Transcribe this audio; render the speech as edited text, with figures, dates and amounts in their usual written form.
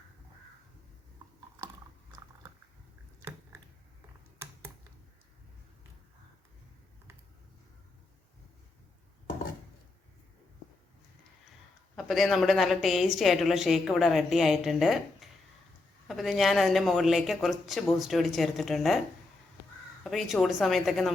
അപ്പോൾ ഇതേ നമ്മുടെ നല്ല ടേസ്റ്റി ആയിട്ടുള്ള ഷേക്ക് ഇവിടെ റെഡി ആയിട്ടുണ്ട്. അപ്പോൾ ഇത് ഞാൻ അതിന്റെ മുകളിലേക്ക് കുറച്ച് ബൂസ്റ്റ് കൂടി ചേർത്തിട്ടുണ്ട്. അപ്പോൾ ഈ ചൂട് സമയത്തൊക്കെ.